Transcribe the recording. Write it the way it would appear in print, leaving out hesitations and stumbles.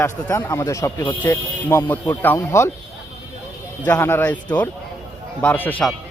আসতে চান, আমাদের শপটি হচ্ছে Mohammadpur town hall, Jahanara store 1207।